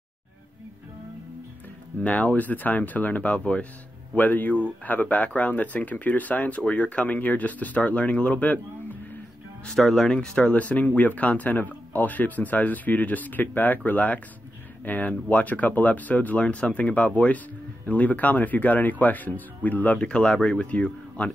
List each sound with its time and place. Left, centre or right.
2.0 s speech: centre
9.7 s speech: centre